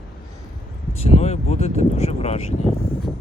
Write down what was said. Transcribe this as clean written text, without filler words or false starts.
Ціною будете дуже вражені.